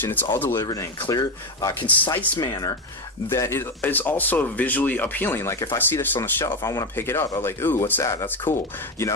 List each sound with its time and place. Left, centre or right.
0.0 s speech: left
1.0 s speech: left
1.8 s speech: left
2.3 s speech: left
3.3 s speech: left
6.4 s speech: left
8.0 s speech: left